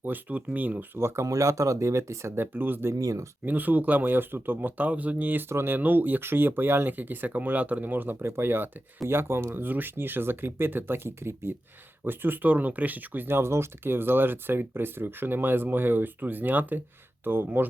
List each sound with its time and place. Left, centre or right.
0.0 s speech: right
0.9 s speech: right
2.9 s speech: right
3.4 s speech: right
5.5 s speech: right
5.7 s speech: right
12.0 s speech: right
13.2 s speech: right